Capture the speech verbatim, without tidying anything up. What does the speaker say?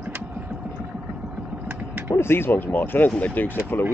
I wonder if these ones march. I don't think they do because they're full of